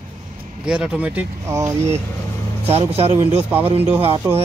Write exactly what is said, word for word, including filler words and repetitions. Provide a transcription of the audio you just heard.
Gear automatic, और ये चारों के चारों Windows power window है, ऑटो है।